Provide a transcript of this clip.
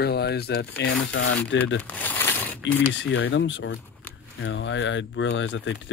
Realized that Amazon did EDC items, or you know, I realized that they